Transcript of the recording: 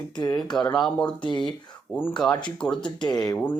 கருணாமூர்த்தி உன் காட்சி கொடுத்துட்டே. உன்னை.